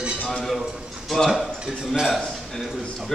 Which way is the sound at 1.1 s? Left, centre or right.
Centre.